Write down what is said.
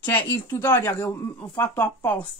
C'è il tutorial che ho fatto apposta.